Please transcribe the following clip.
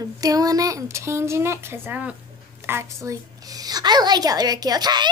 Doing it and changing it because I don't actually, I like Ellie Rickey, okay?